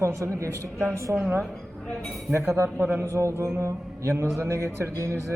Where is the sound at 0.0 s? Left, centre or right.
Right.